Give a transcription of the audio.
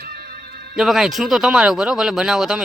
જો કાંઈ થયું તો તમારા ઉપર હો, ભલે બનાવો તમે.